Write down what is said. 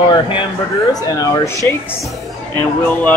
Our hamburgers and our shakes, and we'll